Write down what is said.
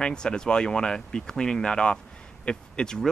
Crankset as well, you want to be cleaning that off. If it's